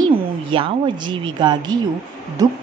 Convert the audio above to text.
ನೀವು ಯಾವ ಜೀವಿಗಾಗಿಯೂ ದುಃಖ.